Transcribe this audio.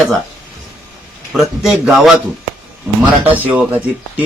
प्रत्येक गावातून मराठा सेवकाची टीम.